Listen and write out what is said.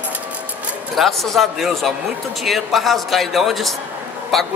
Graças a Deus, ó, muito dinheiro para rasgar. E de onde pagou?